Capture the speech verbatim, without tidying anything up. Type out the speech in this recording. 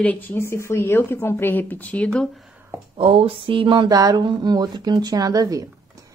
Direitinho se fui eu que comprei repetido ou se mandaram um outro que não tinha nada a ver.